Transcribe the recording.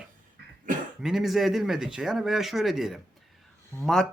Minimize edilmedikçe, yani veya şöyle diyelim.